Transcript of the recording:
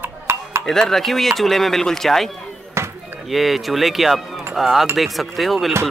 इधर रखी हुई है चूल्हे में बिल्कुल चाय। ये चूल्हे की आप आग देख सकते हो, बिल्कुल।